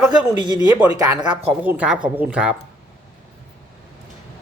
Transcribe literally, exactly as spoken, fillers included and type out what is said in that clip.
พระเครื่องลุงดียินดีให้บริการนะครับ ขอบพระคุณครับ ขอบพระคุณครับ